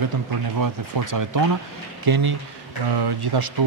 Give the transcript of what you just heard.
Vetëm për nevojat e forcave tona, keni gjithashtu.